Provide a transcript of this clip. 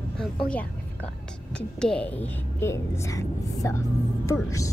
Oh yeah, I forgot. Today is the first.